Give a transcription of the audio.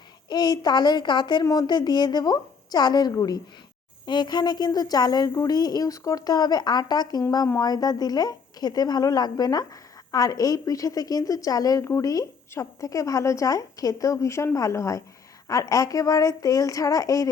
এই তালের কাতের মধ্যে দিয়ে দেব চালের গুঁড়ি। এখানে কিন্তু চালের গুঁড়ি ইউজ করতে হবে, আটা কিংবা ময়দা দিলে খেতে ভালো লাগবে না। আর এই পিঠেতে কিন্তু চালের গুঁড়ি সবথেকে ভালো যায়, খেতেও ভীষণ ভালো হয়। আর একেবারে তেল ছাড়া এই।